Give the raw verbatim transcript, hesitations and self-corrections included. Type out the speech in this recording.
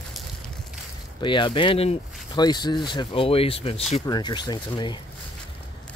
But yeah, abandoned places have always been super interesting to me.